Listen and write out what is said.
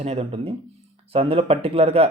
అనేది ఉంటుంది. సో అందులో పర్టికులర్గా